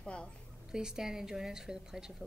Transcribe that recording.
12. Please stand and join us for the Pledge of